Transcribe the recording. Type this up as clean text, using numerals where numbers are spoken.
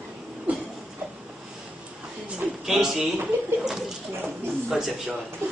KC Concepcion.